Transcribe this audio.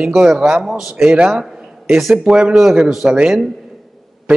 Domingo de Ramos era ese pueblo de Jerusalén.